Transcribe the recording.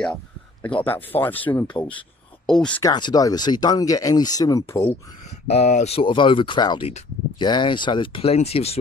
They've got about 5 swimming pools, all scattered over, so you don't get any swimming pool sort of overcrowded. Yeah, so there's plenty of swimming.